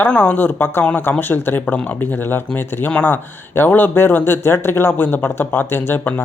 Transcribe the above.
சரவணா வந்து ஒரு பக்காவான கமர்ஷியல் திரைப்படம் அப்படிங்கிறது எல்லாருக்குமே தெரியும். ஆனால் எவ்வளோ பேர் வந்து தியேட்டருக்கெல்லாம் போய் இந்த படத்தை பார்த்து என்ஜாய் பண்ணாங்க.